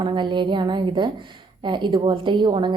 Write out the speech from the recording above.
ഉണങ്ങല്ലേരിയാണ് ഇത്. ഇതുപോലത്തെ ഈ